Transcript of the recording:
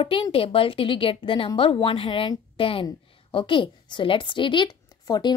14 table till you get the number 110. Okay, so let's read it. 14.